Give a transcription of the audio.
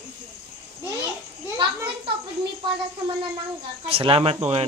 Dili, dili pakwento pud mi para sa mananangga. Salamat mo nga.